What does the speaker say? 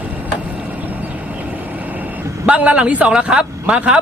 บั้งละหลังที่สองแล้วครับ มาครับ